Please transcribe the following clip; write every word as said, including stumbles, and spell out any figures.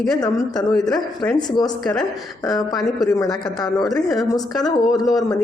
ಈಗ ನಮ್ಮ ತನು ಇದ್ರೆ ಫ್ರೆಂಡ್ಸ್ಗೋಸ್ಕರ ಪಾನಿಪುರಿ ಮಾಡಾಕತ್ತಾಳ ನೋಡ್ರಿ. ಮುಸ್ಕಾನ ಹೋದ್ಲು ಅವ್ರ ಮನೆ.